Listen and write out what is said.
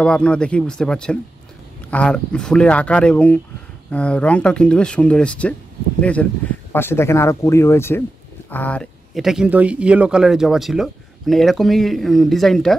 আপনারা দেখেই বুঝতে পারছেন। আর ফুলের আকার এবং রঙটাও কিন্তু বেশ সুন্দর এসছে, দেখেছেন? পাশে দেখেন আরও কুড়ি রয়েছে। আর এটা কিন্তু ওই ইয়েলো কালারের জবা ছিল, মানে এরকমই ডিজাইনটা।